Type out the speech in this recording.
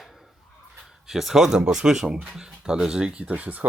Się schodzą, bo słyszą talerzyki, to się schodzą.